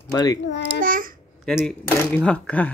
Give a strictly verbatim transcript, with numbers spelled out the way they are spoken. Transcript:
Balik. Jangan, jangan dibakar.